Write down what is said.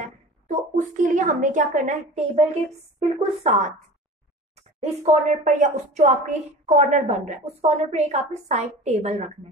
तो उसके लिए हमने क्या करना है, टेबल के बिल्कुल साथ इस कॉर्नर पर या उस जो आपके कॉर्नर बन रहा है उस कॉर्नर पर एक आपने साइड टेबल रखना है।